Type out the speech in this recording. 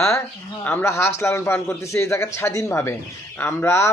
আমরা হাঁস লালন পালন করতেছি এই জায়গায় স্বাধীনভাবে। আমরা।